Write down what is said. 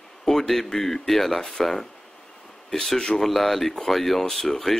Au début et à la fin, et ce jour-là les croyants se